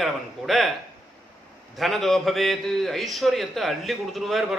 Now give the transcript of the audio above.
கூட தனதோ பவேத், ஐஸ்வர்யத்தை அள்ளி கொடுத்துருவார்.